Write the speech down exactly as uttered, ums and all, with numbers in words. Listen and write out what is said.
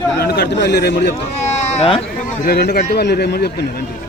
రెండు కడితే వాళ్ళు ఇరవై మూడు చెప్తారు. ఆ? ఇరవై రెండు కడితే వాళ్ళు ఇరవై మూడు చెప్తున్నారు అంతే.